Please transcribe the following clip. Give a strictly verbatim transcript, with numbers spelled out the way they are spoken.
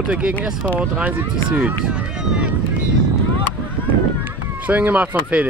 Gegen S V dreiundsiebzig Süd. Schön gemacht von Felix.